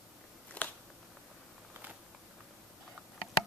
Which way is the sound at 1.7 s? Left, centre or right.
Right.